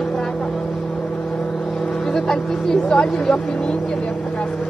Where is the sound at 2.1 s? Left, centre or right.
Centre.